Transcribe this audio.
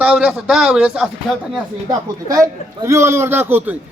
असं 10 वेळेस असं खेळताना असं हे दाखवतोय, काय रिव्हॉल्वर दाखवतोय.